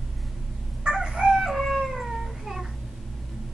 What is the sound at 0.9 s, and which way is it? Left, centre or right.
Chicken, centre.